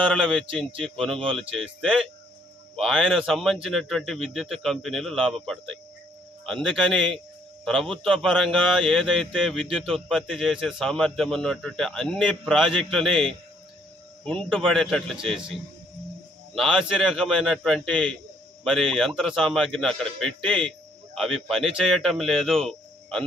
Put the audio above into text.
ధరలు వెచ్చించి కొనుగోలు చేస్తే ఆయన సంబంధించినటువంటి విద్యుత్ కంపెనీలు లాభపడతాయి. అందుకని ప్రభుత్వ పరంగా ఏదైతే విద్యుత్ ఉత్పత్తి చేసే సామర్థ్యం ఉన్నటువంటి అన్ని ప్రాజెక్టులని కుంటుపడేటట్లు చేసి నాసిరకమైనటువంటి మరి యంత్ర సామాగ్రిని అక్కడ పెట్టి అవి పని చేయటం లేదు.